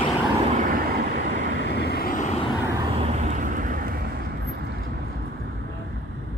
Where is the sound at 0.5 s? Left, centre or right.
Right.